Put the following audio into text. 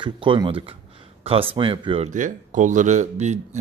Kürk koymadık. Kasma yapıyor diye. Kolları bir